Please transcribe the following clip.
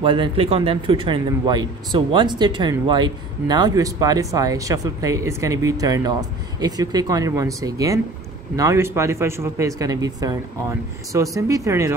Well, then click on them to turn them white. So once they turn white, now your Spotify shuffle play is going to be turned off. If you click on it once again, now your Spotify shuffle play is going to be turned on. So simply turn it